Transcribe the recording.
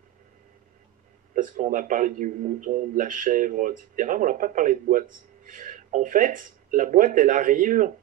Parce qu'on a parlé du mouton, de la chèvre, etc. On n'a pas parlé de boîte. En fait, la boîte, elle arrive.